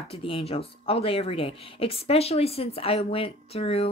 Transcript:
To the angels all day, every day, especially since I went through.